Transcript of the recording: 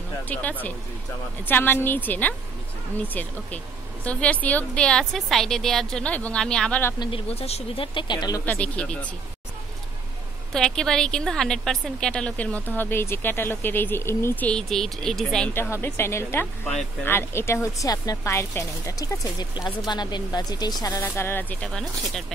ঠিক আছে, জামার নিচে না নিচের, ওকে। তো ভিউয়ার্স, ইয়োক দেয়া আছে সাইডে দেওয়ার জন্য, এবং আমি আবার আপনাদের বোঝার সুবিধার্থে ক্যাটালগটা দেখিয়ে দিচ্ছি। তো একেবারেই কিন্তু 100% ক্যাটালগের মতো হবে। এই যে ক্যাটালগের এই যে নিচে এই যে এই ডিজাইনটা হবে প্যানেলটা, আর এটা হচ্ছে আপনার পায়ের প্যানেলটা, ঠিক আছে? যে প্লাজো বানাবেন বা যেটাই সারারা গারারা যেটা বানান সেটার।